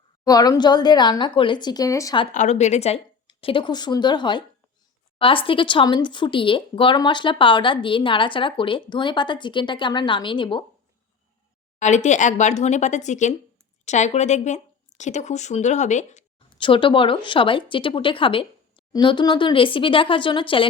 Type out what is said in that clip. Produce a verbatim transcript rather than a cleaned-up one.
গরম জল দিয়ে রান্না করলে চিকেনের স্বাদ আরও বেড়ে যায়, খেতে খুব সুন্দর হয়। পাঁচ থেকে ছ মিনিট ফুটিয়ে গরম মশলা পাউডার দিয়ে নাড়াচাড়া করে ধনে পাতা চিকেনটাকে আমরা নামিয়ে নেব। বাড়িতে একবার ধনে পাতা চিকেন ট্রাই করে দেখবেন, খেতে খুব সুন্দর হবে। ছোট বড় সবাই চেটেপুটে খাবে। নতুন নতুন রেসিপি দেখার জন্য চ্যানেল।